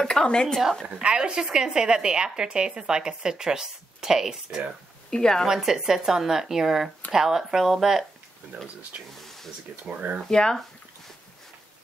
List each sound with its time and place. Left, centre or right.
0.0 s speech: centre
1.0 s a woman's voice: centre
5.1 s a woman's voice: centre
5.5 s a woman's voice: centre
9.2 s a sound: centre
9.8 s speech: right
10.2 s a woman's voice: centre